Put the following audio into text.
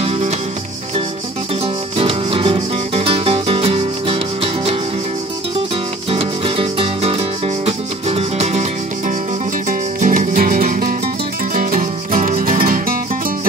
(no speech)